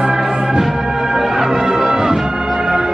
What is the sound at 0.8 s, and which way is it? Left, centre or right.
Music, centre.